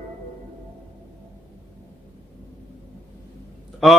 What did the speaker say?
All